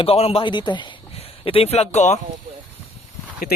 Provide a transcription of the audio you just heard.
Nagawa ko ng bahay dito eh. Ito yung flag ko oh. Ito.